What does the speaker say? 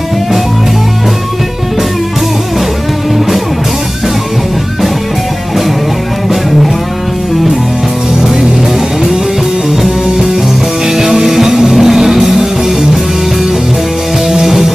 And now we come down.